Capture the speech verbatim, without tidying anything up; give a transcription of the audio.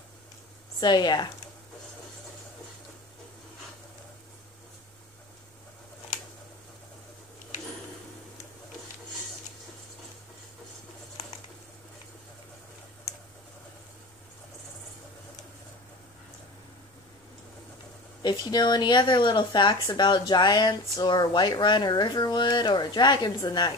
So yeah. If you know any other little facts about giants or Whiterun or Riverwood or dragons in that